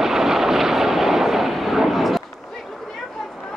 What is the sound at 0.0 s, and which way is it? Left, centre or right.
Vehicle, centre.